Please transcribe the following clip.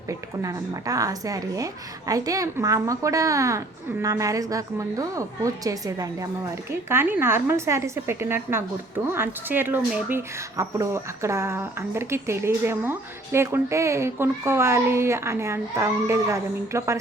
పెట్టుకున్నాను అనమాట ఆ శారీయే. అయితే మా అమ్మ కూడా నా మ్యారేజ్ కాకముందు పూజ చేసేదండి అమ్మవారికి. కానీ నార్మల్ శారీసే పెట్టినట్టు నాకు గుర్తు. అంచు చీరలు మేబీ అప్పుడు అక్కడ అందరికీ తెలియదేమో, లేకుంటే కొనుక్కోవాలి అనే అంత ఉండేది కాదేమో ఇంట్లో.